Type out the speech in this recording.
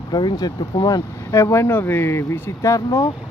Provincia de Tucumán. Es bueno de visitarlo.